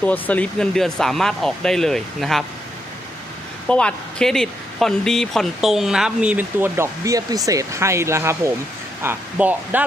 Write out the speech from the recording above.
ตัวสลิปเงินเดือนสามารถออกได้เลยนะครับ ประวัติเครดิตผ่อนดีผ่อนตรงนะครับ มีเป็นตัวดอกเบี้ยพิเศษให้นะครับผม เบาะด้าน